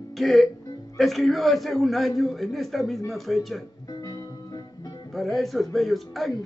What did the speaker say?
Que escribió hace un año en esta misma fecha para esos bellos.